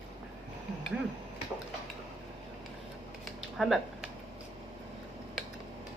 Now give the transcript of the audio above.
ถ้าแบบ